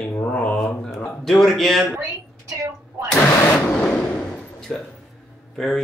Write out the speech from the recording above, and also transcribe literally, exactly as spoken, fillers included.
Wrong. Do it again. Three, two, one. Very.